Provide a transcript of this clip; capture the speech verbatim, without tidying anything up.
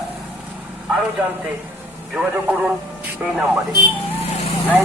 আরও জানতে যোগাযোগ করুন এই নাম্বারে।